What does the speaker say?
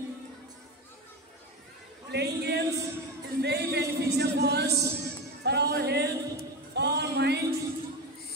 Playing games is very beneficial for us, for our health, for our mind.